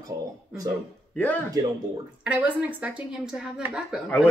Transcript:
Call. So yeah, get on board. And I wasn't expecting him to have that backbone.